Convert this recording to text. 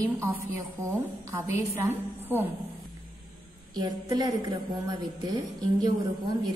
Of a home away from home. எர்த்தில் இருக்கிற ஹோமை விட்டு இங்கே ஒரு ஹோம்.